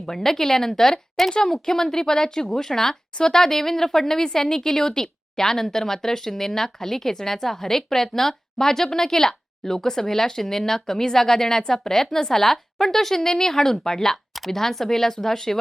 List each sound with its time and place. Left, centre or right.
0.0 s speech: centre
14.3 s speech: centre